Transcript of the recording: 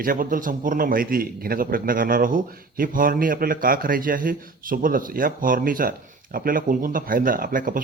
याच्याबद्दल संपूर्ण माहिती घेण्याचा प्रयत्न करणार आहोत. ही फवारणी आपल्याला का करायची आहे, सोबतच या फवारणीचा आपल्याला कोणकोणता फायदा आपल्या कपास.